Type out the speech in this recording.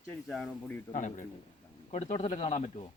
ഇച്ചിരി ചാണകപ്പൊടി ഇട്ട് ചാണകപ്പൊടി ഇട്ട്. കൊടിത്തോട്ടത്തിലൊക്കെ കാണാൻ പറ്റുമോ?